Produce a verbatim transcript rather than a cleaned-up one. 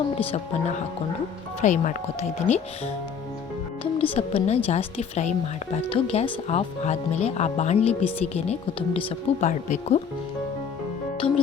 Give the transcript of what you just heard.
ಕೊತ್ತಂಬರಿ ಸೊಪ್ಪನ್ನು ಹಾಕ್ಕೊಂಡು ಫ್ರೈ ಮಾಡ್ಕೊತಾ ಇದ್ದೀನಿ. ಕೊತ್ತಂಬರಿ ಸೊಪ್ಪನ್ನು ಜಾಸ್ತಿ ಫ್ರೈ ಮಾಡಬಾರ್ದು. ಗ್ಯಾಸ್ ಆಫ್ ಆದಮೇಲೆ ಆ ಬಾಣಲಿ ಬಿಸಿಗೇನೆ ಕೊತ್ತಂಬರಿ ಸೊಪ್ಪು ಬಾಡಬೇಕು. ಕೊತ್ತಂಬರಿ.